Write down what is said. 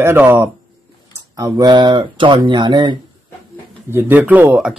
အဲၣ်ဒိး အဝဲ ကၠီညါန့ၣ် ယဒ့ကျိၣ်အ